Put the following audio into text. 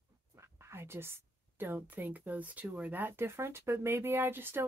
I just don't think those two are that different, but maybe I just don't